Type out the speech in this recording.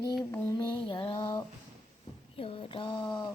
우리 몸의 여러.